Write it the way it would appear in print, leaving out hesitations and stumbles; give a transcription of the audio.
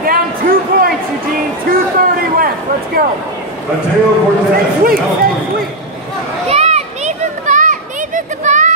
Down 2 points, Eugene. 2:30 left. Let's go. Mateo Cortez. Same sweep, same sweep. Dad, knees in the butt, knees in the butt.